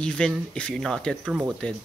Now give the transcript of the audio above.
Even if you're not yet promoted,